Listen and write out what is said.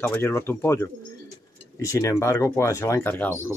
Estaba allí el Huerto Un Pollo. Y sin embargo, pues se lo han cargado.